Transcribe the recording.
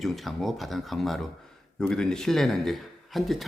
이중창호, 바닥 강마루. 여기도 이제 실내는 이제 한지.